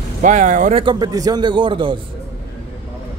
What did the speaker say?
Vaya, ahora es competición de gordos.